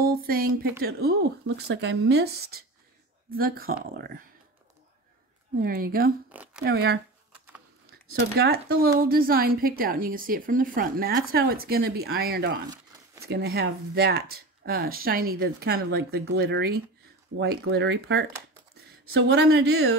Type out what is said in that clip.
Whole thing picked out. Ooh, looks like I missed the collar. There you go. There we are. So I've got the little design picked out, and you can see it from the front, and that's how it's going to be ironed on. It's going to have that shiny, the kind of like the glittery, white glittery part. So what I'm going to do